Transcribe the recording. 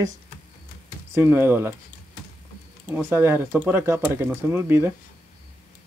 Signo de dólar. Vamos a dejar esto por acá para que no se me olvide.